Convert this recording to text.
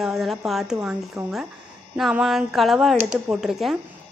அதெல்லாம் பார்த்து வாங்கிக்கோங்க. நான் அவனுக்கு அளவாக எடுத்து போட்டிருக்கேன்.